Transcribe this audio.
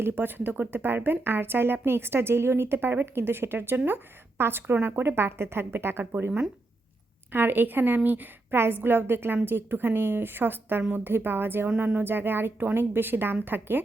পছন্দ করতে পারবেন। আর চাইলে আপনি এক্সট্রা জেলিও নিতে পারবেন, কিন্তু সেটার জন্য 5 ক্রোনা করে বাড়তে থাকবে টাকার পরিমাণ। আর এখানে আমি প্রাইসগুলোও দেখলাম যে একটুখানি সস্তার মধ্যেই পাওয়া যায়, অন্যান্য জায়গায় আরেকটু অনেক বেশি দাম থাকে।